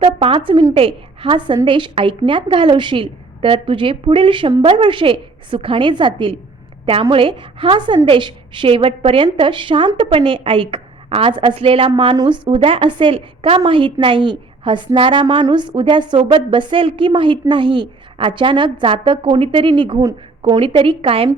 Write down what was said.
5 मिनिटे हा संदेश ऐकण्यात घालवशील तर तुझे पुढील 100 वर्षे सुखाने जातील. त्यामुळे हा संदेश शेवटपर्यंत शांतपणे ऐक. आज असलेला माणूस उद्या असेल का माहीत नाही. हसणारा माणूस उद्या सोबत बसेल की माहीत नाही. अचानक जातं कोणीतरी निघून, कोणीतरी कायम.